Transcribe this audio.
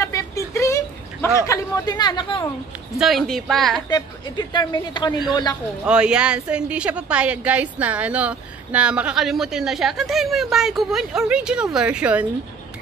53, makakalimutin na, nako. So, hindi pa. Iti-terminate ako ni Lola ko. Oh, yan. So, hindi siya papayag, guys, na ano, na makakalimutin na siya. Kantahin mo yung Bahay Kubo in original version.